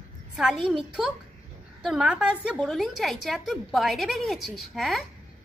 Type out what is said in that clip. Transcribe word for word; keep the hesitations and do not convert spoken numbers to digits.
শালি মিথ্যুক, তোর মা পাশ দিয়ে বোরোলিন চাইছে আর তুই বাইরে বেরিয়েছিস? হ্যাঁ।